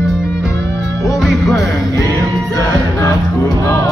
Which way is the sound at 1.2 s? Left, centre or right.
Centre.